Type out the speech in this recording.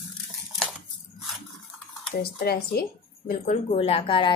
तो इस तरह से बिल्कुल गोलाकार आ।